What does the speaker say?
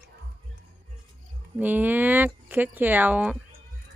แน็ก เข็ดแข้ว